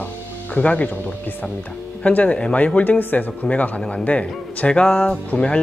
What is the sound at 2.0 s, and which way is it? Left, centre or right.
Speech, left.